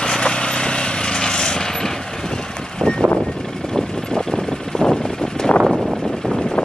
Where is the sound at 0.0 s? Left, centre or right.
Left.